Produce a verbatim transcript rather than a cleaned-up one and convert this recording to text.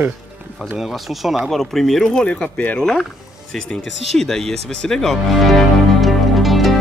Fazer o negócio funcionar. Agora, o primeiro rolê com a Pérola, vocês têm que assistir, daí esse vai ser legal.